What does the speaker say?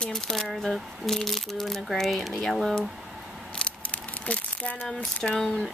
Sampler, the navy blue and the gray and the yellow. It's denim, stone,